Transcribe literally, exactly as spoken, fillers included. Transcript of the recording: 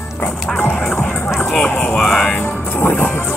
Go away.